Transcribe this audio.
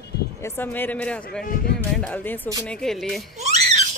ये सब मेरे हस्बैंड के हैं, मैंने डाल दिए सूखने के लिए।